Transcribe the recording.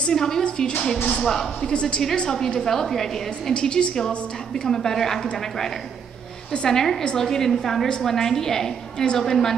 This can help you with future papers as well, because the tutors help you develop your ideas and teach you skills to become a better academic writer. The center is located in Founders 190A and is open Monday.